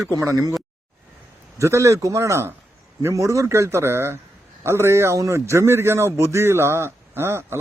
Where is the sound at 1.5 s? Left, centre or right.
Right.